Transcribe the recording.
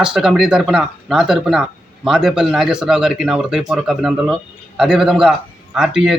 రాష్ట్ర కమిటీ తరపున, నా తరపున మాదేపల్లి నాగేశ్వరరావు గారికి నా హృదయపూర్వక అభినందనలు. అదేవిధంగా ఆర్టీఏ.